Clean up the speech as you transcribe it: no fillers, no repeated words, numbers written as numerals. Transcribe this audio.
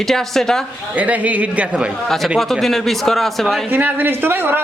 এটা আসছে এটা? এটা হিট গেছে ভাই। আচ্ছা, কত দিনের বীজ করা আছে ভাই? কিনা জিনিস তো ভাই, ওরা।